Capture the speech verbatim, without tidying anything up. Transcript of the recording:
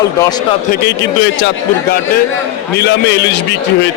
দশটা থেকেই কিন্তু এই চাঁদপুর ঘাটে নিলামে ইলিশ বিক্রি হয়ে।